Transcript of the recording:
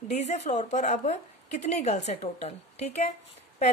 DJ floor पर अब कितनी गर्ल्स है टोटल, ठीक है।